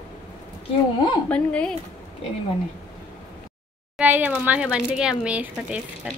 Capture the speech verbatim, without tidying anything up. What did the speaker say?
क्यों बन गए? क्यों नहीं बने? गाइस ये मम्मा के बन चुके हैं, अब मैं इसका टेस्ट कर।